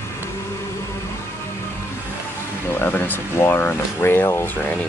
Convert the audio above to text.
No evidence of water in the rails or any.